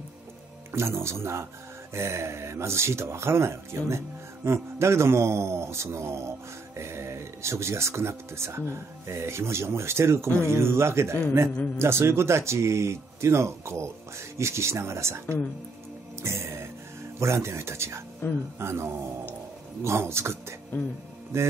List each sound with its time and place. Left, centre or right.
0.7 s a man's voice: right
11.5 s a man's voice: centre
11.8 s a man's voice: right
16.2 s music: right
17.2 s a man's voice: right